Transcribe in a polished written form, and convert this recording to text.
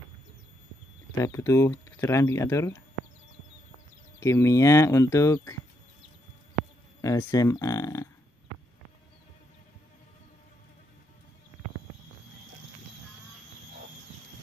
Kita butuh kecerahan diatur. Kimia untuk SMA.